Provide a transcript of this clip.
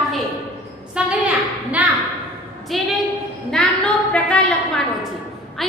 હે. સંજ્ઞા નામ, જેને નામનો પ્રકાર લખવાનો છે.